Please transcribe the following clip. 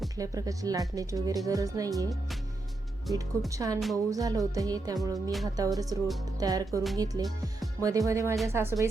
कुठल्याही प्रकारची लाटण्याची वगैरे गरज नाही आहे. पीठ खूप छान मऊ झालं होतं हे, त्यामुळं मी हातावरच रोट तयार करून घेतले. मध्ये मध्ये माझ्या सासूबाई.